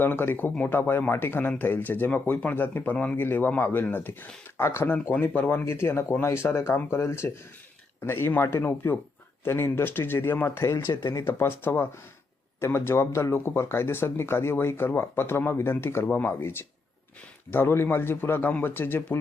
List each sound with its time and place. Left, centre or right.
0.0 s speech: left